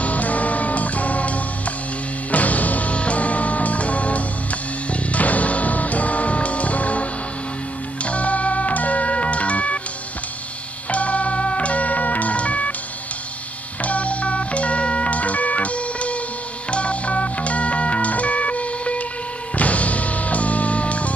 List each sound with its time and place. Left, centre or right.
0.0 s music: left
10.9 s music: left
13.7 s music: left